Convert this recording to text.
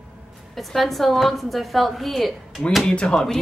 It's been so long since I felt heat. We need to hunt.